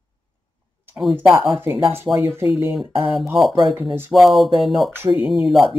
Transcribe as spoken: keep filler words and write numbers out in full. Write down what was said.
With that, I think that's why you're feeling, um, heartbroken as well. They're not treating you like the